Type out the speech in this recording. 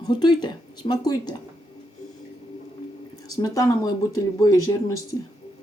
Готуйте, смакуйте. Сметана може бути любої жирності.